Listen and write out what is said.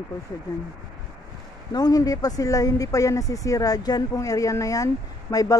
Po siya dyan. Noong hindi pa yan nasisira, dyan pong area na yan, may